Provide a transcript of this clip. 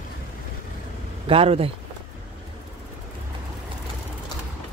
गाह्रो दाइ।